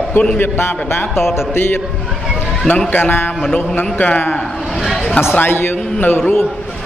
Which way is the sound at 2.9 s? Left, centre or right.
Left.